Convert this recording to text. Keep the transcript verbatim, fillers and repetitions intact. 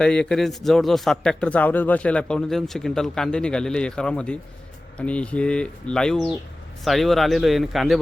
एकरी जवळजवळ सात ट्रॅक्टरचा आवरेज बसलेला आहे. पावणे दोनशे क्विंटल कांदे निघालेले आहे एकरामध्ये आणि हे लाईव्ह साडीवर आलेलो आहे आणि कांदे.